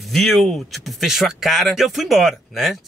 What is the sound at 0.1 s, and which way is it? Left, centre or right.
Speech, centre.